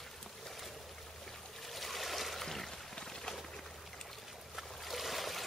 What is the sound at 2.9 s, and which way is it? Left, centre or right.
Pigeon, centre.